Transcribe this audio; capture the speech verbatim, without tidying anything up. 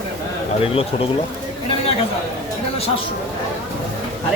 আর এগুলো ছোটোগুলো? এটা এক হাজার, এটা হলো সাতশো।